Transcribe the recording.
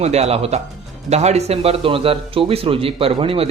मध्ये आला होता. 10 डिसेंबर 2024 रोजी परभणीमध्ये.